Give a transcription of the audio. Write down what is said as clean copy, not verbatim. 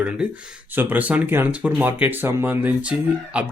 చూడండి. సో ప్రస్తుతానికి అనంతపూర్ మార్కెట్ సంబంధించి.